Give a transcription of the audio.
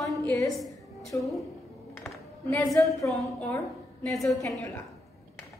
One is through nasal prong or nasal cannula.